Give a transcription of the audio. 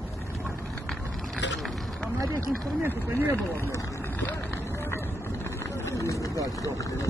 Там, надеюсь, инструмента-то не было, блядь.